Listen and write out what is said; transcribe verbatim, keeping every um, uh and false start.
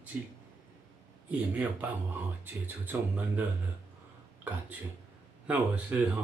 剂也没有办法哈解除这种闷热的感觉。那我是哈。